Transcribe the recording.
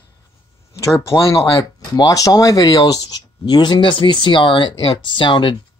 Started playing, I watched all my videos using this VCR, and it sounded